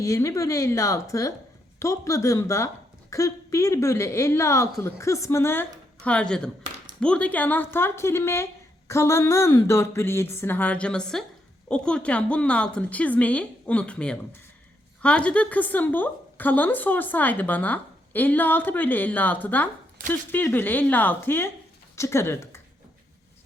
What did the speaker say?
20 bölü 56 topladığımda 41 bölü 56'lık kısmını harcadım. Buradaki anahtar kelime kalanın 4 bölü 7'sini harcaması. Okurken bunun altını çizmeyi unutmayalım. Harcadığı kısım bu. Kalanı sorsaydı bana 56 bölü 56'dan 41 bölü 56'yı çıkarırdık.